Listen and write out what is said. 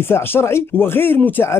دفاع شرعي وغير متعمد.